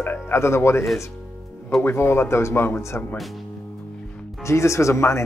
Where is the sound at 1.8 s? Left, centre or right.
Left.